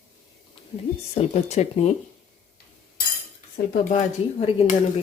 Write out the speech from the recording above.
ನೋಡಿ, ಸ್ವಲ್ಪ ಚಟ್ನಿ, ಸ್ವಲ್ಪ ಬಾಜಿ ಹೊರಗಿಂದನೂ.